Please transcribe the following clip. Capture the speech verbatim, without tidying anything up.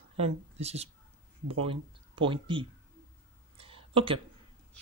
and this is point, point D. Okay.